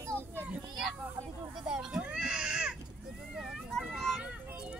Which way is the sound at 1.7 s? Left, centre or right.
Centre.